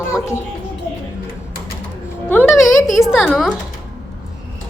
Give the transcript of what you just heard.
అమ్మకి. ఉండవే, తీస్తాను.